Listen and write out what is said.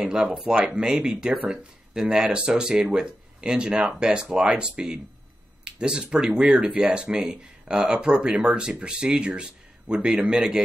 Level flight may be different than that associated with engine out best glide speed. This is pretty weird if you ask me. Appropriate emergency procedures would be to mitigate.